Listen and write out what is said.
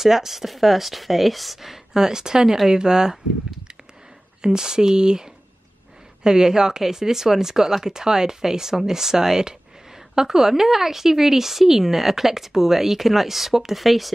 So that's the first face. Now let's turn it over and see. There we go. Okay, so this one's got like a tired face on this side. Oh cool, I've never actually really seen a collectible that you can like swap the faces.